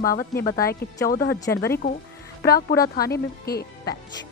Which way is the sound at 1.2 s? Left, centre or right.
Centre.